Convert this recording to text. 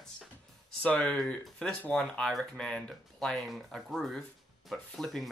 So for this one, I recommend playing a groove, but flipping